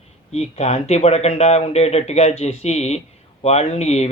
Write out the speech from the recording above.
ఈ కాంతి పడకుండా ఉండేటట్టుగా చేసి వాళ్ళని ఏ